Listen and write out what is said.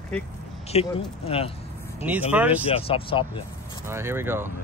Kick. Kick. Knees first? Yeah, soft, soft, yeah. All right, here we go.